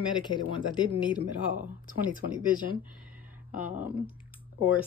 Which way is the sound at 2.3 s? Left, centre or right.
Centre.